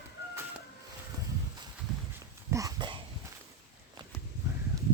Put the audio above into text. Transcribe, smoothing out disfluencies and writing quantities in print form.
Так.